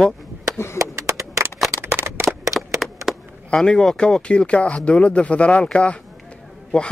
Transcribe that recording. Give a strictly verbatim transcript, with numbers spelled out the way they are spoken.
Anigoo ka wakiil ka ah dowladda federaalka ah.